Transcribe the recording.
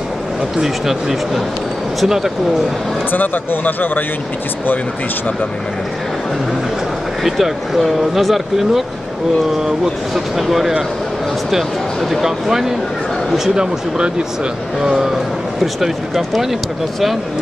Отлично, отлично. Цена такого? Цена такого ножа в районе 5500 на данный момент. Итак, Назар Клинок, вот, собственно говоря, стенд этой компании. Вы всегда можете обратиться к представителю компании, продавцам.